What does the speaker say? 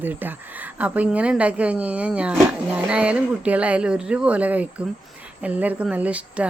കേട്ടോ. അപ്പോൾ ഇങ്ങനെ ഉണ്ടാക്കി കഴിഞ്ഞ് കഴിഞ്ഞാൽ ഞാനായാലും കുട്ടികളായാലും ഒരുപോലെ കഴിക്കും. എല്ലാവർക്കും നല്ല ഇഷ്ടമാണ്.